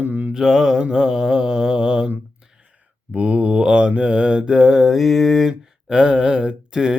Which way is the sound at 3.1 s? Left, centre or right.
Right.